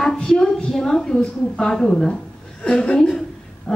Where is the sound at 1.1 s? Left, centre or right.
Left.